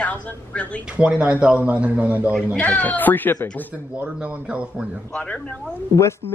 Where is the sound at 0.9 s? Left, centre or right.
Right.